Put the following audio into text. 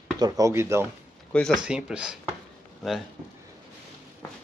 Trocar o guidão. Coisa simples, né?